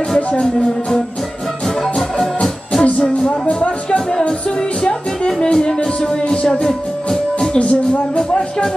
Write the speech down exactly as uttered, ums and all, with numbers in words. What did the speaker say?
Geçen miydim? İzin var mı başkanım, su içebilir miyim, su içebilir? İzin var mı başkanım?